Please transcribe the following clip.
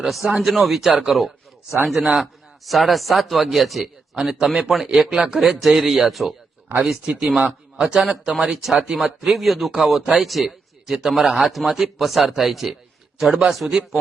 સાંજનો વિચાર કરો. સાંજના 7:30 વાગ્યા છે અને તમે પણ એકલા ઘરે જ જઈ રહ્યા છો. આવી સ્થિતિમાં અચાનક તમારી છાતીમાં તીવ્ર દુખાવો થાય છે, જે તમારા હાથમાંથી પસાર થાય છે, જડબા સુધી.